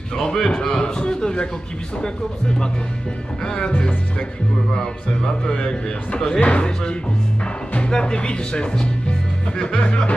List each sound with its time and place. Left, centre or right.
0.2 s a man's voice: centre
3.5 s a man's voice: left
6.4 s a man's voice: left
7.9 s a man's voice: left